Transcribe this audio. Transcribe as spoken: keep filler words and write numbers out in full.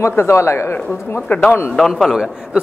हुकूमत का सवाल आ गया, हुकूमत का डाउन डाउनफॉल हो गया तो।